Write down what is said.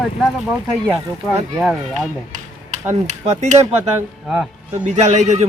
એટલા તો બહુ થઈ ગયા, છોકરા ઘેર હાલ દે. અને પતી જાય ને પતંગ તો બીજા લઈ જજો.